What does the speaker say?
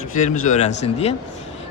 Takipçilerimiz öğrensin diye.